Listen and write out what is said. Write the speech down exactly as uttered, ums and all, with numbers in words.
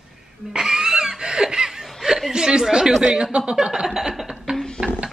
She's chewing along.